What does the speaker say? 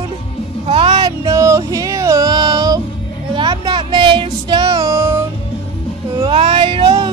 I'm no hero, and I'm not made of stone. Light.